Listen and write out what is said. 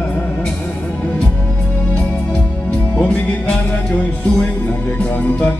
Con mi guitarra que hoy suena, que canta.